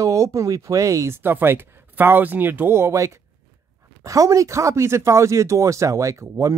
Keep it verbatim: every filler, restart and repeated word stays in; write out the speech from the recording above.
Openly plays stuff like Thousand Year Door. Like, how many copies did Thousand Year Door sell? Like, one.